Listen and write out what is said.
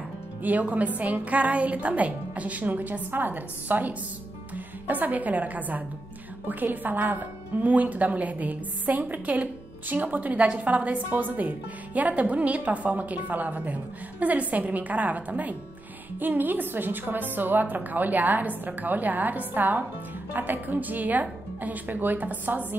E eu comecei a encarar ele também. A gente nunca tinha se falado, era só isso. Eu sabia que ele era casado, porque ele falava muito da mulher dele. Sempre que ele tinha oportunidade, ele falava da esposa dele. E era até bonito a forma que ele falava dela. Mas ele sempre me encarava também. E nisso a gente começou a trocar olhares, trocar olhares e tal. Até que um dia a gente pegou e tava sozinho.